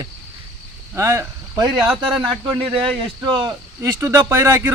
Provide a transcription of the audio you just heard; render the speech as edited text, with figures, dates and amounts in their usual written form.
ಪೈರು ಯಾವ ಥರ ನಾಟ್ಕೊಂಡಿದೆ, ಎಷ್ಟು ಇಷ್ಟುದ್ದ ಪೈರು ಹಾಕಿರೋ.